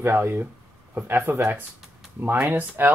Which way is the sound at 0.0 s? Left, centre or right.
Right.